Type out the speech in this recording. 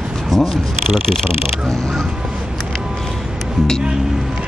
어? 블랙데이 잘한다고.